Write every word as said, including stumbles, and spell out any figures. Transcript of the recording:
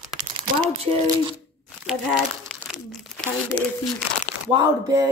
Wild cherry, I've had, kinda iffy. Wild berry.